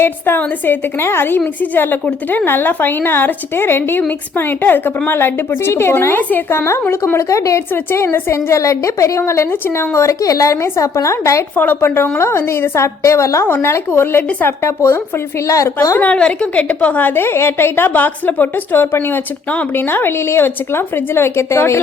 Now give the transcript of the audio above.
Dates தான் வந்து சேர்த்துக்கிறேன். அதையும் மிக்சி ஜாரில் கொடுத்துட்டு நல்லா ஃபைனாக அரைச்சிட்டு ரெண்டையும் மிக்ஸ் பண்ணிட்டு அதுக்கப்புறமா லட்டு பிடிச்சி எதுவுமே சேர்க்காம முழுக்க முழுக்க டேட்ஸ் வச்சு இந்த செஞ்ச லட்டு பெரியவங்கலேருந்து சின்னவங்க வரைக்கும் எல்லாருமே சாப்பிடலாம். டயட் ஃபாலோ பண்ணுறவங்களும் வந்து இதை சாப்பிட்டே வரலாம். ஒரு நாளைக்கு ஒரு லட்டு சாப்பிட்டா போதும், ஃபுல்ஃபில்லாக இருக்கும். 10 நாள் வரைக்கும் கெட்டு போகாது. ஏர்டைட்டாக பாக்ஸில் போட்டு ஸ்டோர் பண்ணி வச்சுக்கிட்டோம் அப்படின்னா வெளியிலேயே வச்சுக்கலாம், ஃப்ரிட்ஜில் வைக்க தேவையில்லை.